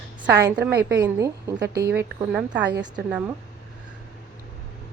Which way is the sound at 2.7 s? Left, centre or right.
Right.